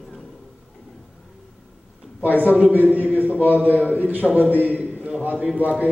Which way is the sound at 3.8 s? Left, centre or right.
Right.